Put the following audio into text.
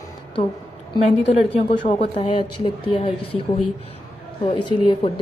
तो मेहंदी तो लड़कियों को शौक़ होता है, अच्छी लगती है हर किसी को ही, तो इसीलिए खुद।